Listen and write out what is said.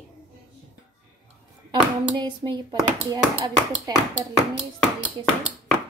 अब हमने इसमें ये पलट लिया है। अब इसको टैप कर लेंगे इस तरीके से।